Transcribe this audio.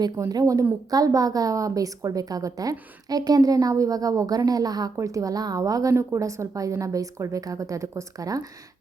ಬೇಕು ಅಂದರೆ ಒಂದು ಮುಕ್ಕಾಲು ಭಾಗ ಬೇಯಿಸ್ಕೊಳ್ಬೇಕಾಗುತ್ತೆ. ಯಾಕೆಂದರೆ ನಾವು ಇವಾಗ ಒಗ್ಗರಣೆ ಎಲ್ಲ ಹಾಕ್ಕೊಳ್ತೀವಲ್ಲ, ಆವಾಗನೂ ಕೂಡ ಸ್ವಲ್ಪ ಇದನ್ನು ಬೇಯಿಸ್ಕೊಳ್ಬೇಕಾಗುತ್ತೆ. ಅದಕ್ಕೋಸ್ಕರ.